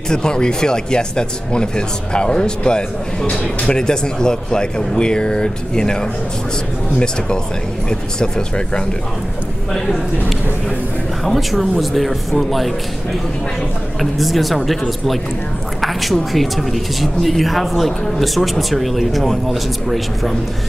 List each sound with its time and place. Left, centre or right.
0.1 s speech: centre
7.9 s speech: left
11.2 s speech: centre
14.1 s speech: centre